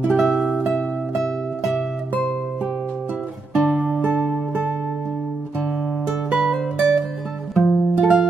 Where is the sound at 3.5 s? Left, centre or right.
Centre.